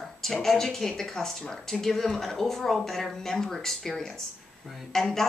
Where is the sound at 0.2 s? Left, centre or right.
Centre.